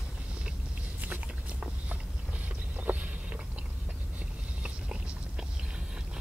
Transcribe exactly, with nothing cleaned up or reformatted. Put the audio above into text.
(no speech)